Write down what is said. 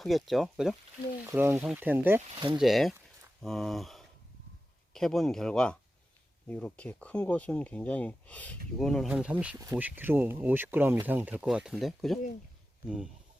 크겠죠. 그죠? 네. 그런 상태인데 현재 캐본 결과 이렇게 큰 것은 굉장히 이거는 한 30, 50kg, 50g 이상 될 것 같은데, 그죠? 네.